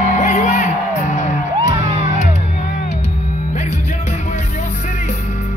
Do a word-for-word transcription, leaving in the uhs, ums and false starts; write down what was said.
Where you at? Ladies and gentlemen, we're in your city.